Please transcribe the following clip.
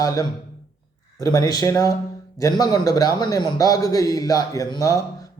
ഒരു മനുഷ്യന് ജന്മം കൊണ്ട് ബ്രാഹ്മണ്യം ഉണ്ടാകുകയില്ല എന്ന്.